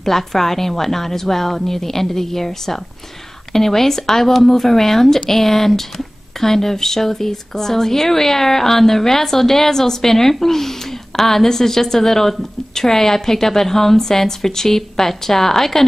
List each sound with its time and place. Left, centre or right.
0.0 s speech: centre